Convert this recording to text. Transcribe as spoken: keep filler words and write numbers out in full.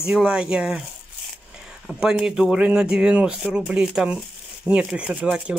Взяла я помидоры на девяносто рублей, там нет еще два килограмма.